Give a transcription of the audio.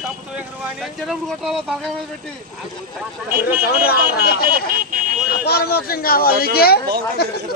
చచ్చేటప్పుడు కొట్టాలా తలకాయ మీద పెట్టి. మోక్షం కావాలి.